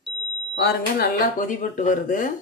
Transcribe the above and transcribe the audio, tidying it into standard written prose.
பாருங்கள், நல்லா கொதிப்பட்டு வருது.